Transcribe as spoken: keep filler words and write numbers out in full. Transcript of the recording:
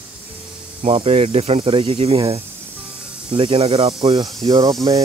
वहाँ पे डिफरेंट तरीके की भी हैं। लेकिन अगर आपको यूरोप में।